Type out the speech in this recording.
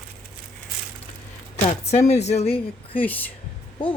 Так, це ми взяли якийсь.